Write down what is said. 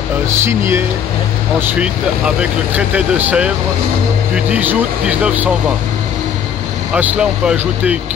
Signé ensuite avec le traité de Sèvres du 10 août 1920. À cela, on peut ajouter